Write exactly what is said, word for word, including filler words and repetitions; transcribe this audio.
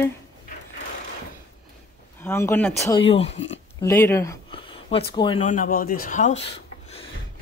I'm gonna tell you later what's going on about this house.